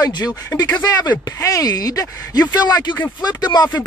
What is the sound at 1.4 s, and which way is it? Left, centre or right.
Speech, left.